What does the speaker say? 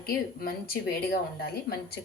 మంచి వేడిగా ఉండాలి. మంచి.